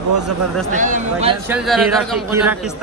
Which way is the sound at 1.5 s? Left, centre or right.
Centre.